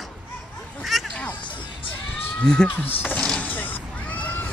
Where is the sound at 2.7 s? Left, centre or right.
Left.